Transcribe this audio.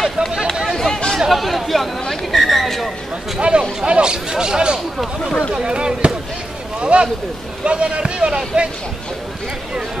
Está peloteando, ¿qué querés que haga yo? Halo, halo, halo. Vayan arriba a la defensa.